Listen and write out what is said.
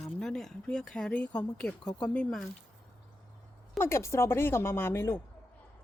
แล้วเนี่ย เรียกแฮร์รี่เขามาเก็บเขาก็ไม่มา มาเก็บสตรอเบอรี่กับมามาไหมลูก?